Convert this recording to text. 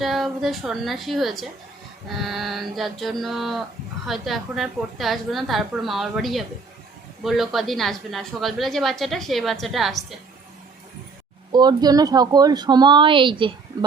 বোধহয় সন্ন্যাসী হয়েছে, যার জন্য হয়তো এখন আর পড়তে আসবে না, তারপর মামার বাড়ি যাবে। বললো কদিন আসবে না। সকালবেলা যে বাচ্চাটা, সেই বাচ্চাটা আসছে। ওর জন্য সকল সময় এই যে।